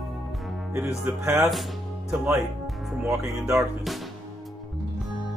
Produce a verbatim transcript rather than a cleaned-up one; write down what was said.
It is the path to light from walking in darkness.